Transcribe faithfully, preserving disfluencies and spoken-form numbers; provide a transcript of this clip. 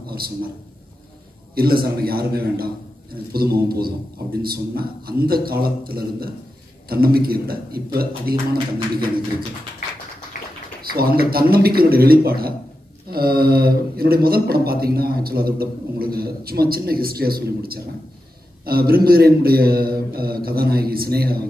அவர் சொன்னார். இல்லை சார், எனக்கு யாருமே வேண்டாம், எனக்கு புதுமுகம் போதும் அப்படின்னு சொன்ன அந்த காலத்தில் இருந்த தன்னம்பிக்கையை விட இப்போ அதிகமான தன்னம்பிக்கை எனக்கு இருக்குது. ஸோ அந்த தன்னம்பிக்கையினுடைய வெளிப்பாடாக என்னுடைய முதல் படம் பார்த்தீங்கன்னா, ஆக்சுவலாக அதை விட உங்களுக்கு சும்மா சின்ன ஹிஸ்ட்ரியாக சொல்லி முடிச்சிடறேன். விரும்புகிறேனுடைய கதாநாயகி சினேகா.